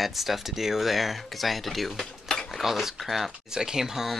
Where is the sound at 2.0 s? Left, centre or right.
Centre.